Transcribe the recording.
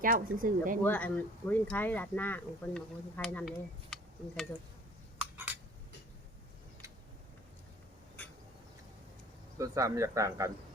เจ้าซื่อๆได้ หัวอันหัวยิงไข่รัดหน้าคนบอกหัวยิงไข่นำเด้ยิงไข่สด รสชาติมันอยากต่างกัน